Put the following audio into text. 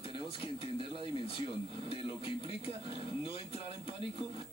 Tenemos que entender la dimensión de lo que implica, no entrar en pánico.